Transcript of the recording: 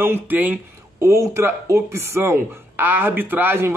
Não tem outra opção. A arbitragem.